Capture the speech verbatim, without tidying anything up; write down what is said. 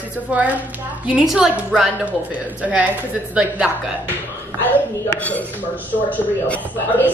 Before, you need to like run to Whole Foods, okay? Because it's like that good. I like need our Coach merch store to reopen.